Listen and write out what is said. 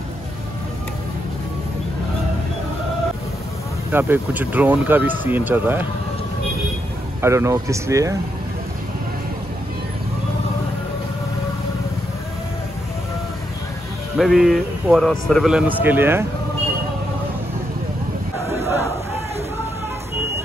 यहाँ पे कुछ ड्रोन का भी सीन चल रहा है, I don't know किस लिए। May be overall surveillance के लिए है।